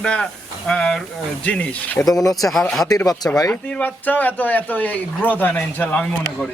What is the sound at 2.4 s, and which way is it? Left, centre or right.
Speech, centre.